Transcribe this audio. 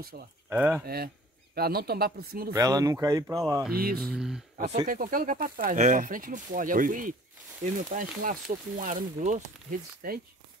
Lá. É? É. Pra ela não tombar por cima do fio. Pra ela não cair pra lá. Isso. Ela pode cair em qualquer lugar pra trás, mas pra frente não pode. Aí eu fui, eu e meu pai, a gente laçou com um arame grosso, resistente.